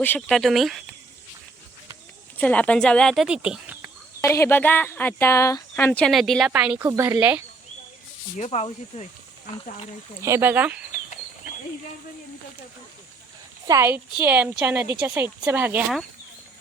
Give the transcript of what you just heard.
बघू शकता तुम्ही. चला, आपण जाऊया आता तिथे. तर हे बघा, आता आमच्या नदीला पाणी खूप भरलंय. हे पाऊस येतोय, आमचं आवरायचं. हे बघा, साईडची आहे, आमच्या नदीच्या साईडचा भाग आहे हा.